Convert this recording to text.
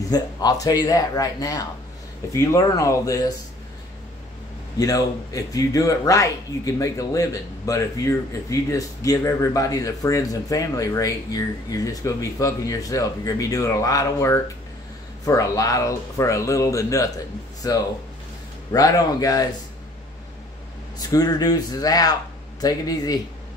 I'll tell you that right now. If you learn all this, you know, if you do it right, you can make a living. But if you just give everybody the friends and family rate, you're just going to be fucking yourself. You're going to be doing a lot of work for a little to nothing. So, right on, guys. Scooter Deuce is out. Take it easy.